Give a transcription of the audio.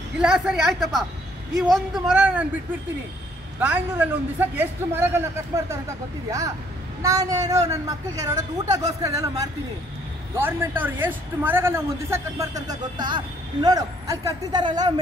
ಇಲ್ಲ ಸರಿ ಆಯ್ತಪ್ಪ, ಈ ಒಂದು ಮರ ನಾನು ಬಿಟ್ಬಿಡ್ತೀನಿ. ಬ್ಯಾಂಗ್ಳೂರಲ್ಲಿ ಒಂದ್ ದಿವಸಕ್ಕೆ ಎಷ್ಟು ಮರಗಳನ್ನ ಕಟ್ ಮಾಡ್ತಾರೆ ಅಂತ ಗೊತ್ತಿದ್ಯಾ? ನಾನೇನೋ ನನ್ನ ಮಕ್ಕಳಿಗೆ ಎರಡು ಊಟಗೋಸ್ಕರ ಎಲ್ಲ ಮಾಡ್ತೀನಿ. ಗೌರ್ಮೆಂಟ್ ಅವ್ರು ಎಷ್ಟು ಮರಗಳನ್ನ ಒಂದ್ ದಿವಸ ಕಟ್ ಮಾಡ್ತಾರೆ ಅಂತ ಗೊತ್ತಾ? ನೋಡು, ಅಲ್ಲಿ ಕಟ್ಟಿದಾರಲ್ಲ.